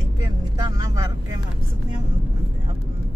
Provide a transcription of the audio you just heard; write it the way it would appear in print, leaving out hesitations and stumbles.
అయిపోయింది. మిగతా అన్న వరకే maksudnya.